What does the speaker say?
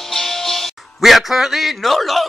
We are currently no longer.